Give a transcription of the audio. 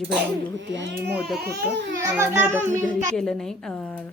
बनवली होती आणि मोदक होतं. मोदक मी घरी केलं नाही.